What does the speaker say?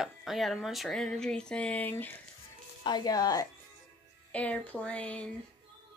I got a Monster Energy thing. I got airplane.